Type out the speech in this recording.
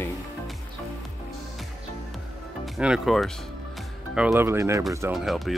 And of course, our lovely neighbors don't help either.